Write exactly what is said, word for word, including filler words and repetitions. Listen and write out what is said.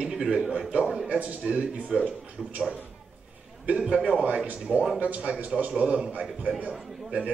Individuelt og i dobbelt er til stede iført klubtøj. Ved præmieoverrækkelsen i morgen, der trækkes der også lod om en række præmier, blandt.